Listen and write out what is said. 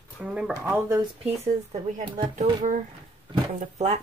Remember all those pieces that we had left over from the flat